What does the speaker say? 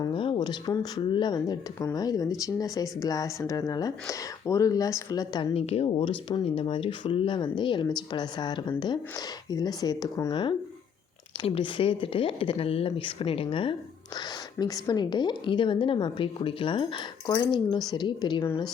ஒரு ஸ்பூன் ஃபுல்லாக வந்து எடுத்துக்கோங்க. இது வந்து சின்ன சைஸ் கிளாஸ்ன்றதுனால ஒரு கிளாஸ் ஃபுல்லாக தண்ணிக்கு ஒரு ஸ்பூன் இந்த மாதிரி ஃபுல்லாக வந்து எலுமிச்சைப்பழ சாறு வந்து இதில் சேர்த்துக்கோங்க. இப்படி சேர்த்துட்டு இதை நல்லா மிக்ஸ் பண்ணிவிடுங்க. மிக்ஸ் பண்ணிவிட்டு இதை வந்து நம்ம அப்படியே குடிக்கலாம். குழந்தைங்களும் சரி பெரியவங்களும்.